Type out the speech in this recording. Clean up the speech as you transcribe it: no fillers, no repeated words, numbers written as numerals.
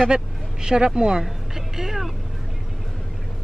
Shove it. Shut up more. I am.